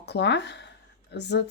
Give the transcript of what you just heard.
З.